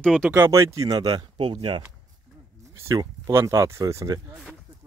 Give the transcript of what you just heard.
Его только обойти надо полдня. Всю плантацию, смотри.